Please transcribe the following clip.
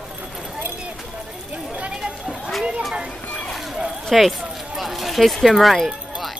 Chase. Chase Kim Wright. What?